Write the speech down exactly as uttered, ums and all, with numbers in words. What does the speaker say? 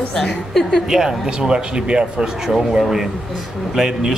Yeah, this will actually be our first show where we play the new.